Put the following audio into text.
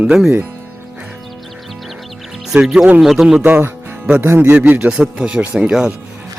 Değil mi? Sevgi olmadı mı da beden diye bir ceset taşırsın gel.